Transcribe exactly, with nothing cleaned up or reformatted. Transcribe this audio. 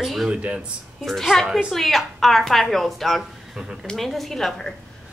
He's really dense. He's technically our five-year-old's dog. Mm-hmm. And man, does he love her.